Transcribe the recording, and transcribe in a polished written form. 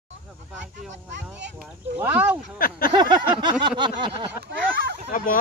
Babaan ko yung ano, kuwan. Wow! Abo.